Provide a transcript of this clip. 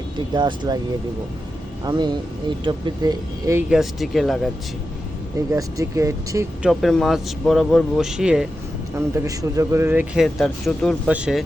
একটি গাছ লাগিয়ে দেব। আমি এই টবটিতে এই গাছটিকে লাগাচ্ছি। এই গাছটিকে ঠিক টবের মাঝ বরাবর বসিয়ে আমি তাকে সোজা করে রেখে তার চতুর্পাশে।